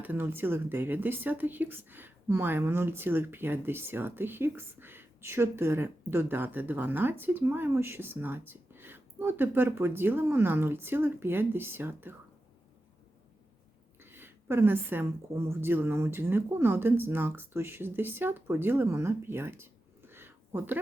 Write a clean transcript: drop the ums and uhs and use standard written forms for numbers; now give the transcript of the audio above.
0,9х, маємо 0,5х, 4 додати 12, маємо 16. Ну, а тепер поділимо на 0,5. Перенесемо кому в діленому дільнику на один знак, 160 поділимо на 5. Отримаємо.